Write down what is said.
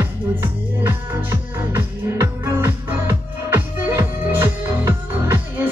在乎此老这里不如风，一份恨是否还。